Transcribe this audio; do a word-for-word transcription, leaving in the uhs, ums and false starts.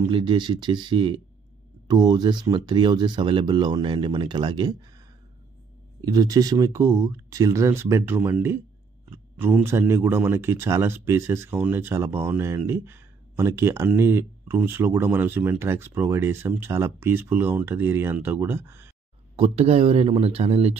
Complete చేసి ఇచ్చేసి two houses, three houses అవైలబుల్లో ఉన్నాయండి మనకి. అలాగే ఇది వచ్చేసి మీకు చిల్డ్రన్స్ బెడ్రూమ్ అండి. రూమ్స్ అన్నీ కూడా మనకి చాలా స్పేసెస్గా ఉన్నాయి, చాలా బాగున్నాయండి. మనకి అన్ని రూమ్స్లో కూడా మనం cement tracks provide చేసాం. చాలా పీస్ఫుల్గా ఉంటుంది ఏరియా అంతా కూడా. కొత్తగా ఎవరైనా మన ఛానల్ని